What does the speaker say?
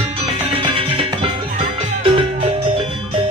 (no speech)